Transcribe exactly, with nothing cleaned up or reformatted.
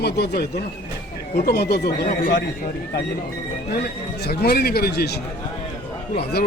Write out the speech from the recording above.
महत्वाचा येतो ना, फोटो महत्वाचा होतो ना आपला. सॉरी सॉरी, काढले. नाही नाही, झकमारी नाही करायची अशी. तुला हजार.